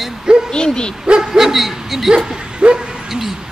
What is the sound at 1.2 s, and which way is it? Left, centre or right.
Speech, centre.